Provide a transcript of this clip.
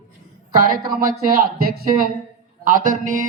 कार्यक्रमाचे अध्यक्ष आदरणीय.